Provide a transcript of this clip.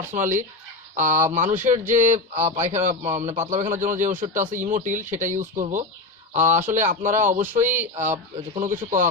Personally মানুষের যে পায়খানা মানে পাতলা পায়খানার জন্য যে ওষুধটা আছে ইমোটিল, সেটা ইউজ করব। আসলে আপনারা অবশ্যই কোনো কিছু